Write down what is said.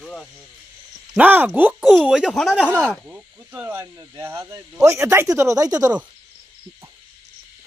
না গুক্কু, ওই যে ফোনা দেখো না। ওই দায়িত্ব ধরো, দায়িত্ব ধরো।